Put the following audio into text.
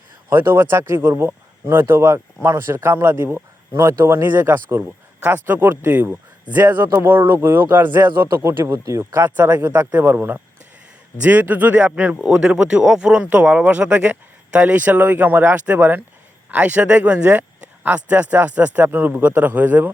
হয়তো বা চাকরি করব, নয়তো বা মানুষের কামলা দিব, নয়তো বা নিজে কাজ করব। কাজ তো করতেই হইব। যে যত বড় লোক হোক আর যে যত কোটিপতি হোক, কাজ ছাড়া কেউ থাকতে পারবো না। যেহেতু যদি আপনার ওদের প্রতি অফুরন্ত ভালোবাসা থাকে, তাহলে ইনশাল্লাহ ওই কামারে আসতে পারেন। আইসা দেখবেন যে আস্তে আস্তে আস্তে আস্তে আপনার অভিজ্ঞতাটা হয়ে যাবে।